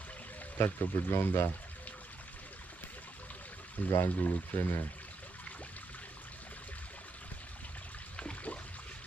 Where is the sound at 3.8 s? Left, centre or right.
Left.